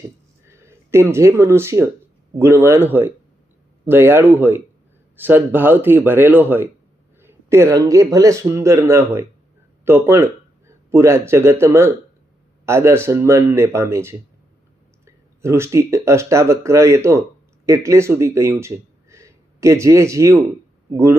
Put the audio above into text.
તેમ જે મનુષ્ય ગુણવાન હોય, દયાળુ હોય, સદભાવથી ભરેલો હોય, તે રંગે ભલે સુંદર ના હોય તો પણ પૂરા જગતમાં આદર સન્માનને પામે છે. ઋષિ અષ્ટાવક્રએ તો એટલે સુધી કહ્યું છે કે જે જીવ ગુણ